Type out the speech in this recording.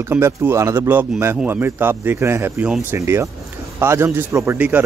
Welcome back to another blog. मैं हूं अमित, आप देख रहे हैं हैप्पी होम्स इंडिया। आज हम जिस प्रॉपर्टी का